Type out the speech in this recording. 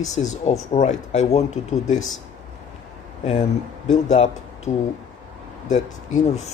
Pieces of, right, I want to do this, and build up to that inner.